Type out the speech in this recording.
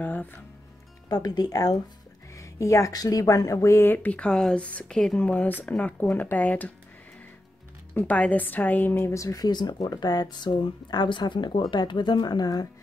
Bobby the elf. He actually went away because Caiden was not going to bed. By this time he was refusing to go to bed, so I was having to go to bed with him, and I